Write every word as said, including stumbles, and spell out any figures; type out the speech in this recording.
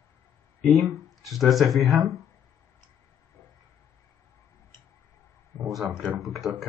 Y si ustedes se fijan, vamos a ampliar un poquito acá.